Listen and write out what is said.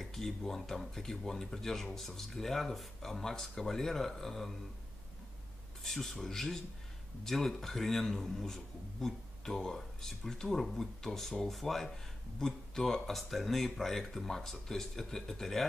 Каких бы он ни придерживался взглядов, а Макс Кавалера всю свою жизнь делает охрененную музыку, будь то Сепультура, будь то Soulfly, будь то остальные проекты Макса. То есть это реально.